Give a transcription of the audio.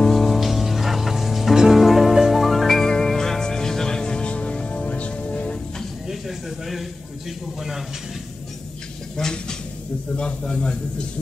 یک استدعای کوچیک بکنم، چون به اصطلاح در مجلس.